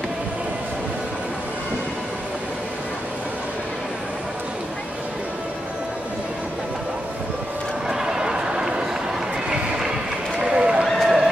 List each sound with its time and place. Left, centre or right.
7.9 s run: centre
10.4 s run: right
11.0 s a sound: centre